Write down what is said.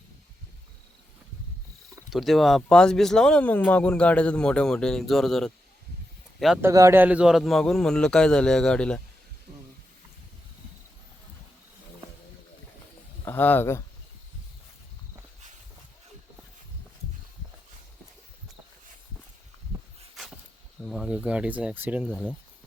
तर तेव्हा पाच बीस लावा ना मग मागून गाड्याच्यात मोठ्या मोठ्या जोरा जोरात. हे आता गाडी आली जोरात मागून, म्हणलं काय झालं या गाडीला. हा का? मागे गाडीचा ॲक्सिडेंट झाला.